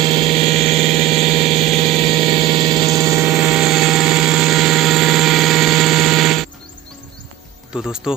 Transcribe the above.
तो दोस्तों।